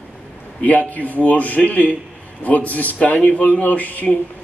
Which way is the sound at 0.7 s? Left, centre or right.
Left.